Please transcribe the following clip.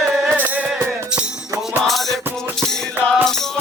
তোমারে পুষিলাম।